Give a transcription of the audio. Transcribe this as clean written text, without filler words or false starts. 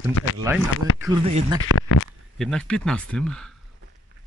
Ten R-Line, ale kurde, jednak w 15.